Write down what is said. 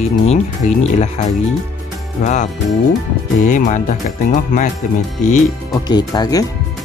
Hari ni ialah hari Rabu. Okey, madah kat tengah matematik. Okey, tarikh.